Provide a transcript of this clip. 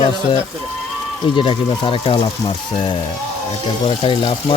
আছে। ওই যে টাকি মাছ আরেকটা লাফ মারছে, একের পরে খালি লাফ মার।